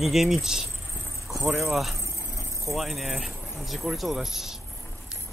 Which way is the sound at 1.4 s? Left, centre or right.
Right.